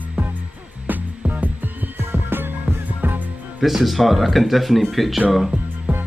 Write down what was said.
This is hard. I can definitely picture.